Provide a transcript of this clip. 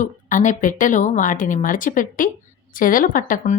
అనే పెట్టెలో వాటిని మడిచిపెట్టి చెదలు పట్టకుండా.